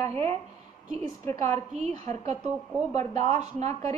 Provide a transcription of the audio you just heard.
है कि इस प्रकार की हरकतों को बर्दाश्त ना करें।